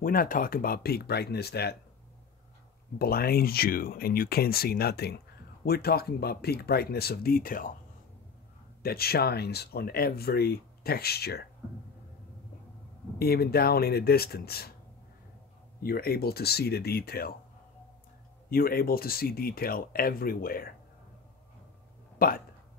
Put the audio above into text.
We're not talking about peak brightness that blinds you and you can't see nothing. We're talking about peak brightness of detail that shines on every texture. Even down in the distance, you're able to see the detail. You're able to see detail everywhere. But